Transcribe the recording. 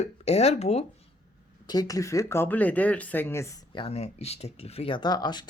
Eğer bu teklifi kabul ederseniz, yani iş teklifi ya da aşk.